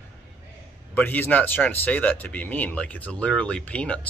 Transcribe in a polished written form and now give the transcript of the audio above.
But he's not trying to say that to be mean. Like, it's literally peanuts.